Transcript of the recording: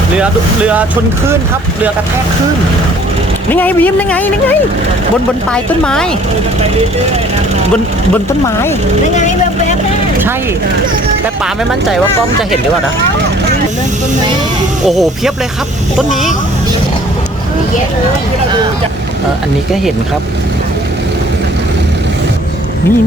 เรือชนคลื่นครับ เรือกระแทกคลื่น นี่ไงบีมนี่ไงนี่ไง บนปลายต้นไม้ บนต้นไม้ นั่นไงแวบๆนะ ใช่ แต่ป๋าไม่มั่นใจว่ากล้องจะเห็นหรือเปล่านะ โอ้โห เพียบเลยครับ ต้นนี้ เยอะเลย อันนี้ก็เห็นครับ นี่